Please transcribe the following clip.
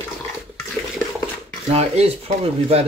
Now it is probably better